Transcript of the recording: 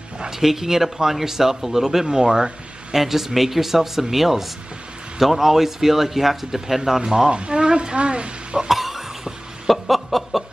Taking it upon yourself a little bit more and just make yourself some meals. Don't always feel like you have to depend on mom. I don't have time.